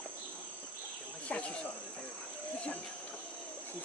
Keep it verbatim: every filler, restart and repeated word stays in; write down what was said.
我们下去时候再下面。